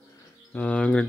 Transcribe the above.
I'm going to